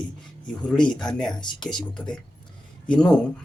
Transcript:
ಈ ಹುರುಳಿ ಧಾನ್ಯ ಸಿಕ್ಕೇ ಸಿಗುತ್ತದೆ. ಇನ್ನು.